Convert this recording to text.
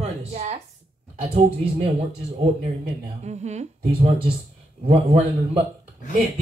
Furnace. Yes. I told you these men weren't just ordinary men now. Mm-hmm. These weren't just running the muck men.